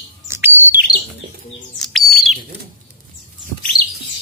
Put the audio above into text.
Jujur.